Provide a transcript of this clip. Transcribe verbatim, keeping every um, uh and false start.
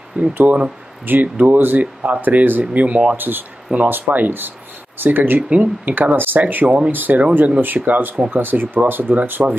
em torno de doze a treze mil mortes no nosso país. Cerca de um em cada sete homens serão diagnosticados com câncer de próstata durante sua vida.